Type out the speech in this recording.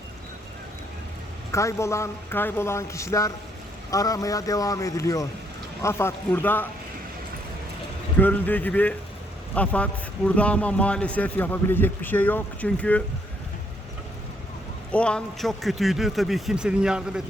Kaybolan kişiler aramaya devam ediliyor. AFAD burada. Görüldüğü gibi AFAD burada ama maalesef yapabilecek bir şey yok. Çünkü o an çok kötüydü. Tabii kimsenin yardım etmesi.